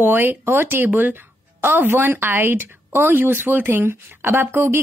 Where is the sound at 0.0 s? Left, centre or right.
Right.